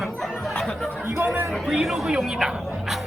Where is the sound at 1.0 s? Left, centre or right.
Right.